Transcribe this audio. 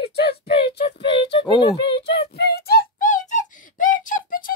Peaches, peaches, peaches, Oh. peaches, peaches, peaches, peaches, peaches.